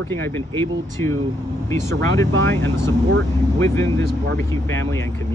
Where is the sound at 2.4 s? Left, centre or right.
Centre.